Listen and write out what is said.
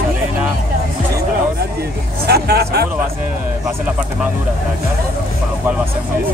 Arena, mucho calor. Seguro va a ser la parte más dura de acá, por lo cual va a ser muy difícil.